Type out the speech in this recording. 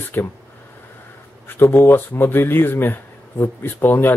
Чтобы у вас в моделизме вы исполняли.